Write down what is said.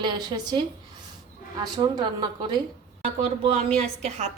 এসেছি, আসুন রান্না করি। করব আমি আজকে হাতে।